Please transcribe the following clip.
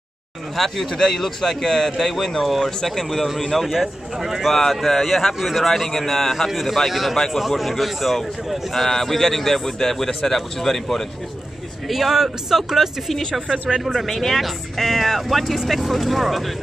Happy today. It looks like a day win or second, we don't really know yet. But yeah, happy with the riding and happy with the bike. You know, the bike was working good, so we're getting there with the setup, which is very important. You're so close to finish your first Red Bull Romaniacs. What do you expect for tomorrow?